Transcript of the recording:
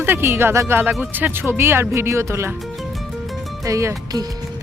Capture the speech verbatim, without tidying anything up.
বলতে কি, গাদা গাদা গুচ্ছের ছবি আর ভিডিও তোলা, এই আর কি।